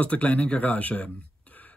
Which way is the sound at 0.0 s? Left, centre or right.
Left.